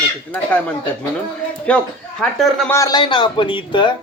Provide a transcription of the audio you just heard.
होती ना, काय म्हणतात म्हणून. ठेव, हा टर्न मारलाय ना आपण इथं.